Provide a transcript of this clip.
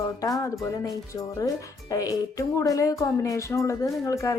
അതുപോലെ നെയ്ച്ചോറ്. ഏറ്റവും കൂടുതൽ കോമ്പിനേഷൻ ഉള്ളത് നിങ്ങൾക്കറിയാം.